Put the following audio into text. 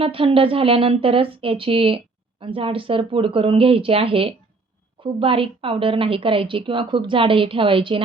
थंड झाल्यानंतरच याची जाडसर पूड करून घ्यायची आहे. खूप बारीक पावडर नाही करायची किंवा खूप जाडही ठेवायची.